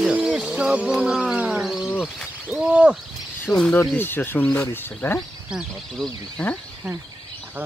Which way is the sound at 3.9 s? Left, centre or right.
Left.